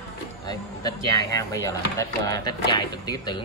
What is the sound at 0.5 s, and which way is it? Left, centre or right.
Speech, centre.